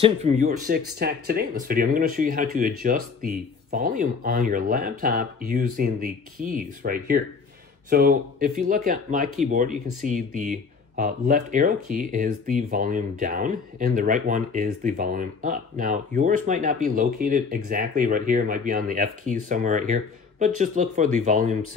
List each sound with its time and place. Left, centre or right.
0.0 s speech: centre